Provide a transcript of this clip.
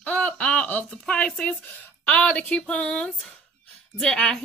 Up all of the prices, all the coupons that I